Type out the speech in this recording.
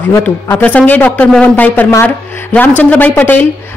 હતું. આ પ્રસંગે ડોક્ટર મોહનભાઈ પરમાર, રામચંદ્રભાઈ પટેલ.